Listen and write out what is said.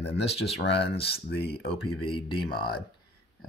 And then this just runs the OPV demod.